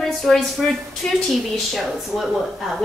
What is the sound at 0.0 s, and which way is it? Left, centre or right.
A woman's voice, centre.